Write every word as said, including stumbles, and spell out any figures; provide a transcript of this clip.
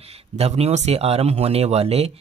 ध्वनियों से आरंभ होने वाले।